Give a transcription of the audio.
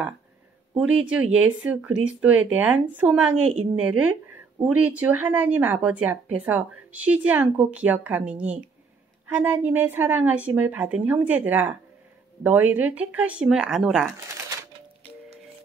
우리 주 예수 그리스도에 대한 소망의 인내를 우리 주 하나님 아버지 앞에서 쉬지 않고 기억함이니 하나님의 사랑하심을 받은 형제들아, 너희를 택하심을 아노라.